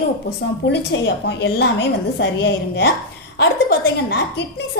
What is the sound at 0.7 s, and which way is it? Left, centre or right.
A woman's voice, left.